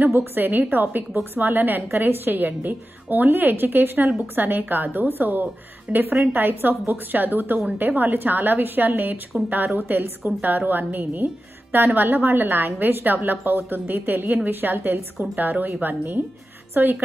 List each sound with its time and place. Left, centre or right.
0.0 s a woman's voice: right